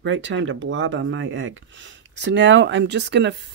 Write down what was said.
Right time to blob on my egg. So now I'm just going to